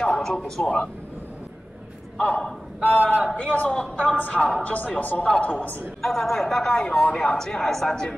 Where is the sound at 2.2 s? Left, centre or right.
Left.